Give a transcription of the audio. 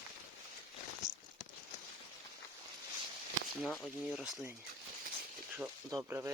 На одній рослині. Якщо добре.